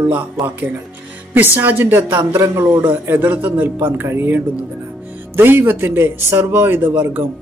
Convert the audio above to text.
വാക്യങ്ങൾ. പിശാചിന്റെ തന്ത്രങ്ങളോട് എതിർത്ത് നിൽപ്പാൻ കഴിയേണ്ടുന്നതിന് ദൈവത്തിന്റെ സർവായുധവർഗം.